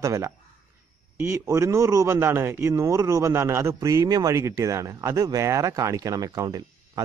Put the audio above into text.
വില. ഈ 100 രൂപ എന്താണ്? ഈ 100 രൂപ എന്താണ്? അത് പ്രീമിയം വഴി കിട്ടിയതാണ്. അത് വേറെ കാണിക്കണം അക്കൗണ്ടിൽ.